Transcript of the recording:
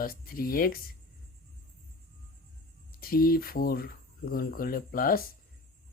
Plus three x, three four গুণ করলে plus.